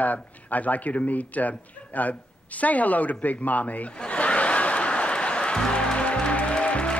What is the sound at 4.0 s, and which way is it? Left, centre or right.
Music, left.